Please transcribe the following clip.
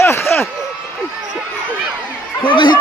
খুবই।